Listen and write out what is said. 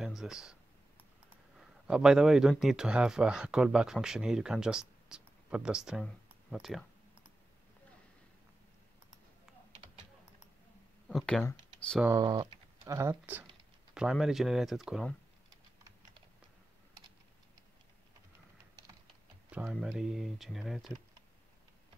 This. By the way, you don't need to have a callback function here. You can just put the string, but yeah. Okay, so at primary generated column, primary generated.